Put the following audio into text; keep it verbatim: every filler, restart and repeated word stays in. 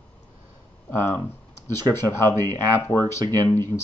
Um, description of how the app works. Again, you can